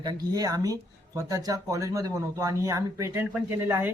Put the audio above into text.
कारण की हे आम्ही स्वतःच्या कॉलेजमध्ये बनवतो आणि हे आम्ही पेटंट पण केलेलं आहे.